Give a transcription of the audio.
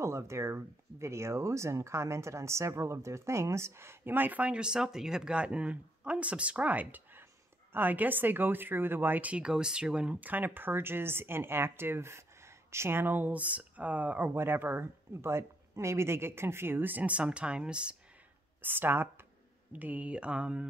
Of their videos and commented on several of their things, you might find yourself that you have gotten unsubscribed. I guess they go through, the YT goes through and kind of purges inactive channels or whatever, but maybe they get confused and sometimes stop the